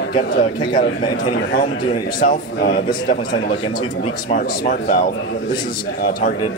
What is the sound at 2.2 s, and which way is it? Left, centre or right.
A man's voice, left.